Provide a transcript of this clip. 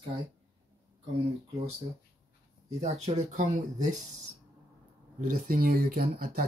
Coming closer. It actually come with this little thing here you can attach.